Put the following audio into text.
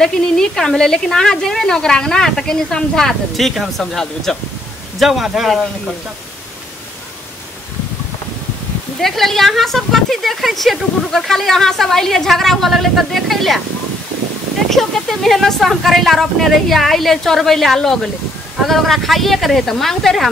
लेकिन ई नीक काम भेलै। लेकिन अहाँ जेबै ने ओकरा अंगना तऽ कनि समझा देबै। ठीक है, हम समझा देबै। जाउ जाउ, वहाँ झगड़ा नहीं करू, जाउ। देख लेलियै अहाँ सब कथी देखै छियै टुकुर टुकुर, खाली अहाँ सब अयलियै झगड़ा हुअ लगलै तऽ देखै लए। देखियौ कते मेहनतसँ हम करैला रोपने रहियै, अयलै चोरबै लए लऽ गेलै। अगर ओकरा खाइएके रहै तऽ मांगते रहै।